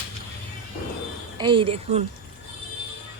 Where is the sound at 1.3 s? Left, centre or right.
Centre.